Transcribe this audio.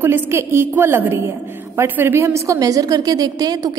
इसके इक्वल लग रही है, बट फिर भी हम इसको मेजर करके देखते हैं तो।